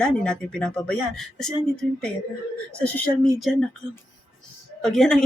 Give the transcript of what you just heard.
Hindi natin pinapabayaan. Kasi andito yung pera. Sa social media, naka. Pag yan ang